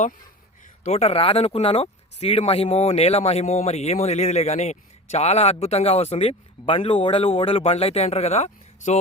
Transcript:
తోట రాదనుకున్నాను, సీడ్ మహిమో నేల మహిమో మరి ఏమో తెలియదులే కానీ చాలా అద్భుతంగా వస్తుంది. బండ్లు ఓడలు, ఓడలు బండ్లు అయితే అంటారు కదా. సో.